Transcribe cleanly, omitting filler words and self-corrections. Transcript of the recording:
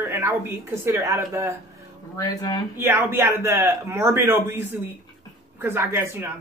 And I will be considered out of the red zone. Yeah, I will be out of the morbid obesity because I guess, you know.